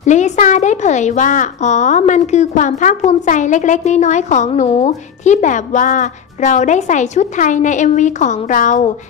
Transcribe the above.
ลิซ่าได้เผยว่า อ๋อ มันคือความภาคภูมิใจเล็กๆ น้อยๆของหนู ที่แบบว่าเราได้ใส่ชุดไทยใน MV ของเรา